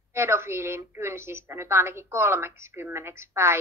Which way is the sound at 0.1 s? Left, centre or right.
Right.